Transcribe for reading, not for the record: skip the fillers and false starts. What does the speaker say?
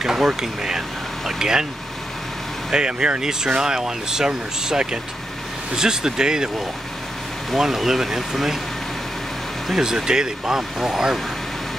Working man again. Hey, I'm here in Eastern Iowa on December 2nd. Is this the day that will want to live in infamy? I think it's the day they bombed Pearl Harbor.